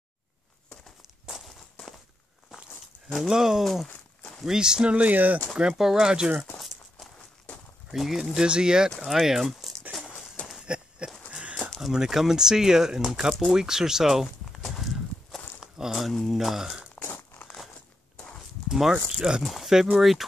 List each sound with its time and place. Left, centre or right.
1.2 s walk: centre
3.3 s speech: centre
4.9 s speech: right
5.6 s speech: centre
7.9 s speech: centre
8.4 s speech: centre
8.9 s speech: centre
9.2 s speech: centre
10.6 s a sound: right
11.8 s speech: centre
14.6 s horse: centre
15.9 s speech: centre
18.7 s speech: centre
19.4 s speech: centre